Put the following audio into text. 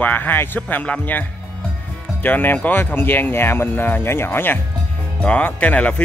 Và hai sub 25 nha, cho anh em có cái không gian nhà mình nhỏ nhỏ nha. Đó, cái này là phía.